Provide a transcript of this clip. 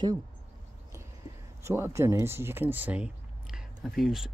So what I've done is, as you can see, I've used